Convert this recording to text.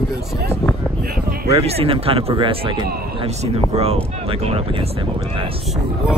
Good. So, yeah. Where have you seen them kind of progress? Like, and have you seen them grow, like going up against them over the past? Shoot, well,